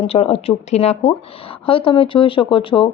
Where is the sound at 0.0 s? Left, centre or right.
Left.